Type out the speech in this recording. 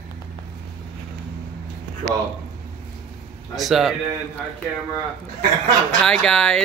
Hi, What's up? Caden. Hi, camera. Hi, guys.